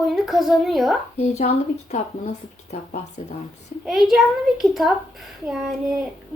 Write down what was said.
Oyunu kazanıyor. Heyecanlı bir kitap mı? Nasıl bir kitap, bahseder misin? Heyecanlı bir kitap. Yani.